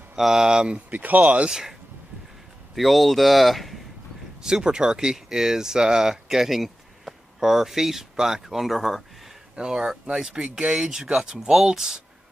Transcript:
Because the old Super Turkey is getting her feet back under her. Now our nice big gauge, we've got some volts.